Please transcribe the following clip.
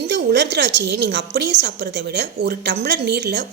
இந்த உலர் திராட்சையை நீங்கள் அப்படியே சாப்பிட்றத விட ஒரு டம்ளர் நீரில்